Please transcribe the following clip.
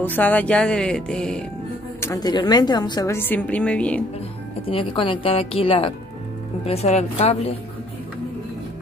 Usada ya de anteriormente. Vamos a ver si se imprime bien. He tenido que conectar aquí la impresora al cable.